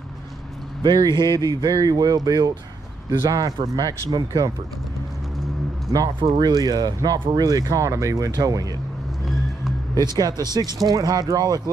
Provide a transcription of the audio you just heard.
Very heavy, very well built, designed for maximum comfort. Not for really economy when towing it. It's got the 6-point hydraulic.